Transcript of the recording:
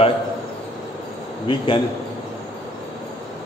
We can.